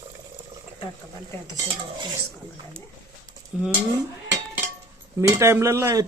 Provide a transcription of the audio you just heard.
తక్కువ పడితే అంత సులువు చేసుకున్నాను. మీ టైంలలో.